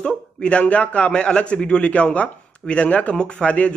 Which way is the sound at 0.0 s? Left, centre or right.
Left.